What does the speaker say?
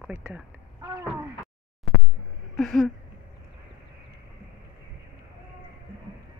Coitado.